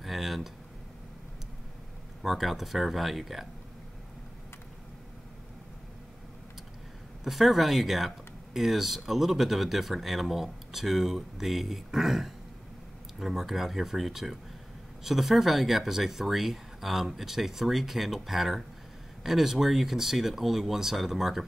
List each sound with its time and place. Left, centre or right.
0.0 s a sound: centre
2.2 s speech: centre
7.2 s speech: centre